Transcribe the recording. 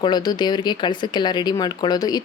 ದೇವರಿಗೆ ಕಳ್ಸಕ್ಕೆಲ್ಲ ರೆಡಿ ಮಾಡ್ಕೊಳ್ಳೋದು. ಈ.